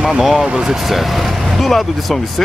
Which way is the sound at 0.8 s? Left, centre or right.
Centre.